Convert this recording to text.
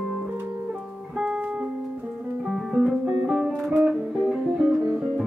(no speech)